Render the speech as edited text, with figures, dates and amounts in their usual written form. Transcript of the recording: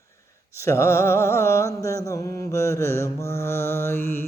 ശാന്തനൊമ്പരമായി.